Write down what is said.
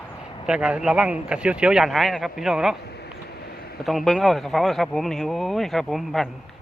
แต่ก็ระวังกับเสียวๆยานหายนะครับพี่น้องเนาะ ก็ต้องเบิ่งเอากระเป๋าครับผมนี่โอ้ยครับผมบ้าน